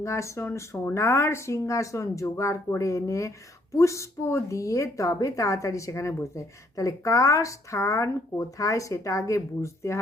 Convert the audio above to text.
সিংহাসন, সোনার সিংহাসন জোগাড় করে এনে পুষ্প দিয়ে তবে তাড়াতাড়ি সেখানে বসতে। তাহলে কার স্থান কোথায় সেটা আগে বুঝতে।